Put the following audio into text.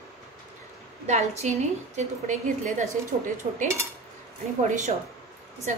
दालचिनीचे तुकडे घेतलेत असे छोटे छोटे आणि बडीशॉप.